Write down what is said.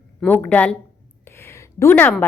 মুগ ডাল। 2 নাম্বার।